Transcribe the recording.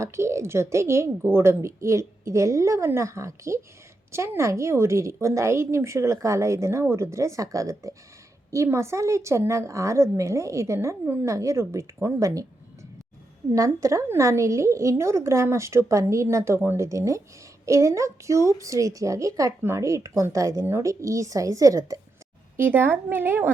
ಹಾಕಿ ಜೊತೆಗೆ ಗೋಡಂಬಿ ಇದೆಲ್ಲವನ್ನು ಹಾಕಿ ಚೆನ್ನಾಗಿ ಹುರಿರಿ. ಒಂದು 5 ನಿಮಿಷಗಳ ಕಾಲ ಇದನ್ನು ಹುರಿದ್ರೆ ಸಾಕಾಗುತ್ತೆ. ಈ ಮಸಾಲೆ ಚೆನ್ನಾಗಿ ಆರಿದ ಮೇಲೆ ಇದನ್ನು ನುಣ್ಣಗೆ ರುಬ್ಬಿಟ್ಕೊಂಡು ಬನ್ನಿ. ನಂತರ ನಾನಿಲ್ಲಿ 200 ಗ್ರಾಮಷ್ಟು ಪನ್ನೀರನ್ನ ತೊಗೊಂಡಿದ್ದೀನಿ. ಇದನ್ನು ಕ್ಯೂಬ್ಸ್ ರೀತಿಯಾಗಿ ಕಟ್ ಮಾಡಿ ಇಟ್ಕೊತಾ ಇದ್ದೀನಿ. ನೋಡಿ, ಈ ಸೈಜ್ ಇರುತ್ತೆ. ಇದಾದಮೇಲೆ.